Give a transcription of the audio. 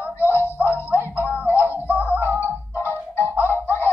Turbulence first rate, we're over.